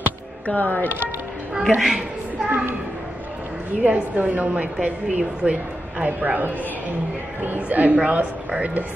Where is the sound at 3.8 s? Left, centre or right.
Right.